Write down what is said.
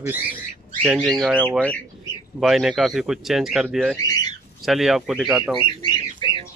Changing आया हुआ है, भाई ने काफ़ी कुछ चेंज कर दिया है। चलिए आपको दिखाता हूँ।